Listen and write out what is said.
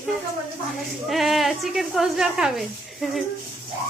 হ্যাঁ, চিকেন কোচবিহার খাবে।